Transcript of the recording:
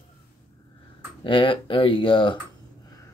Yeah, there you go.